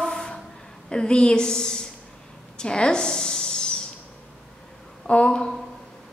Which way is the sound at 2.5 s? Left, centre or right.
Centre.